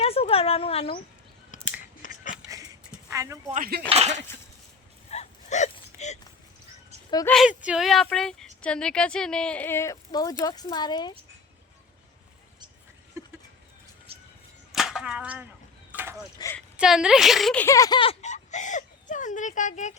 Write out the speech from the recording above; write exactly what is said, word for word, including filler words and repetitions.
શું કરવાનું આનું? આનું પાણી. તો ગાઈસ, જોયું આપણે, ચંદ્રિકા છે ને એ બહુ જોક્સ મારે. ખાવાનું. ચંદ્રિકા કે ચંદ્રિકા કે.